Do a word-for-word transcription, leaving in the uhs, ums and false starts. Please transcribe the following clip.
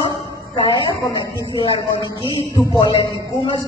Θα έχουμε τη φιλαρμονική του πολεμικού μας.